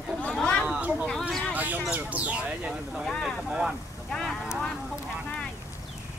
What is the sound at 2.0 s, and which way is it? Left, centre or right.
Speech, centre.